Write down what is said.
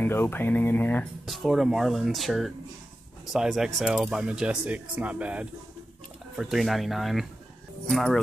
Gogh painting in here. This Florida Marlins shirt, size XL by Majestic. It's not bad for $3.99. I'm not really.